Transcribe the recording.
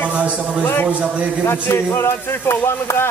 I know some of these boys up there, give them a cheer. Well done, 2-4-1, look at that.